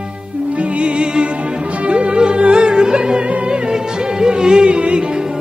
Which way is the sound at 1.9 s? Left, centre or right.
Right.